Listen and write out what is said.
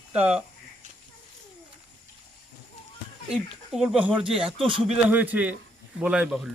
তা এই প্রকল্প হওয়ার যে এত সুবিধা হয়েছে বলাই বাহুল্য।